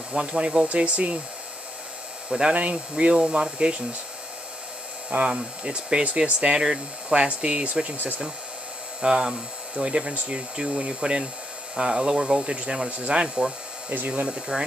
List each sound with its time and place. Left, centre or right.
0.1 s speech: right
2.2 s speech: right
2.5 s speech: right
5.1 s speech: right
5.6 s speech: right
9.0 s speech: centre